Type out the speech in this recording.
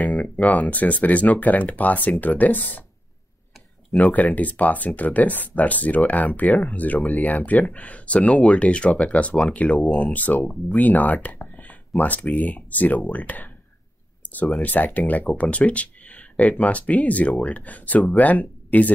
On, since there is no current passing through this, no current is passing through this, that's 0 ampere, 0 milliampere. So no voltage drop across 1 kilo ohm, so V naught must be 0 volt. So when it's acting like open switch, it must be 0 volt. So when is